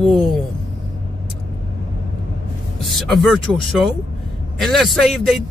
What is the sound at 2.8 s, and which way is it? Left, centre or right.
A man's voice, centre.